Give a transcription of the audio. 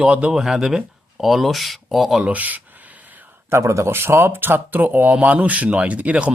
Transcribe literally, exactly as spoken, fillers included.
অ দেবো? হ্যাঁ দেবে। অলস, অ অলস। তারপরে দেখো, সব ছাত্র অমানুষ নয়, যদি এরকম।